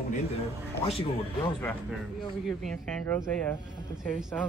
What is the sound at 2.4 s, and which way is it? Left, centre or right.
A woman's voice, centre.